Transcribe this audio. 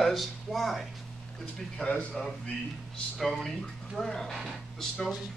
Why? It's because of the stony ground. The stony